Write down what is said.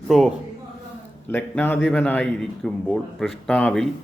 ലഗ്നാധിപനായിരിക്കുമ്പോൾ പൃഷ്ടാവിൽ.